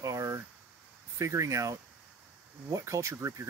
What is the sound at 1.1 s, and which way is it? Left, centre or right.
Speech, right.